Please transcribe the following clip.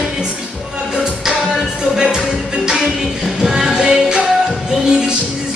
Before I go too far, let's go back to the beginning. My baby girl, your nigga shit is.